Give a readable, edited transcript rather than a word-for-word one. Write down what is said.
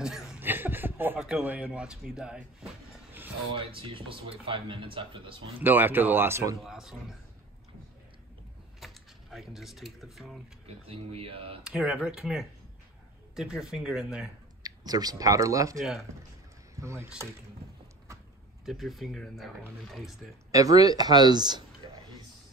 Walk away and watch me die. Oh, wait, so you're supposed to wait 5 minutes after this one? No, after the last one. The last one. I can just take the phone. Good thing we, Here, Everett, come here. Dip your finger in there. Is there some powder left? Yeah. I'm like shaking. Dip your finger in that one and taste it. Everett has... Yeah, he's...